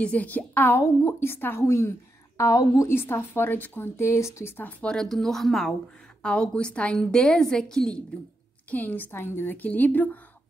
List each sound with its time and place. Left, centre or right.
0.0 s a woman's voice: left
1.6 s speech: left
2.5 s a woman's voice: left
2.9 s speech: left
4.0 s speech: left
4.6 s speech: left
4.8 s speech: centre
6.2 s a woman's voice: centre
8.6 s a woman's voice: left